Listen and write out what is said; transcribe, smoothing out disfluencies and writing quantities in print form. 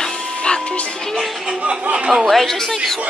Fuck, there's looking. Oh, I just like.